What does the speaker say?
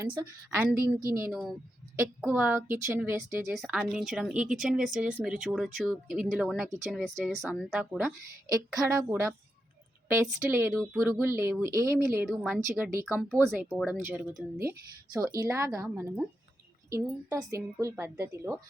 And దీనికి నేను ఎక్కువ కిచెన్ వేస్టేజెస్ అందించడం, ఈ కిచెన్ వేస్టేజెస్ మీరు చూడొచ్చు, ఇందులో ఉన్న కిచెన్ వేస్టేజెస్ అంతా కూడా ఎక్కడా కూడా పెస్ట్ లేదు, పురుగులు లేవు, ఏమీ లేదు, మంచిగా డీకంపోజ్ అయిపోవడం జరుగుతుంది. సో ఇలాగా మనము ఇంత సింపుల్ పద్ధతిలో.